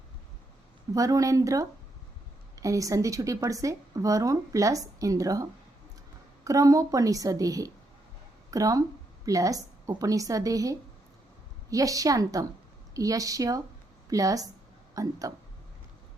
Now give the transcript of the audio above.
વરુણેન્દ્ર, એની સંધિ છૂટી પડશે, વરુણ પ્લસ ઇન્દ્ર. ક્રમોપનિષદેહ, ક્રમ પ્લસ ઉપનિષદેહ. યશ્યાંતમ, યશ્ય પ્લસ અંતમ.